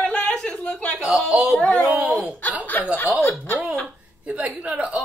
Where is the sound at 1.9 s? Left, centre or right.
Right.